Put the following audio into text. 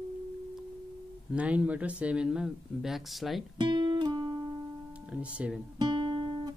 9बाट 7मा back slide अनि 7।